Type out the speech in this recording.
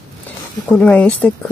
Culmea este că